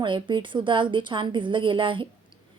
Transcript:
पीठसुद्धा अगदी छान भिजलं गेलं आहे.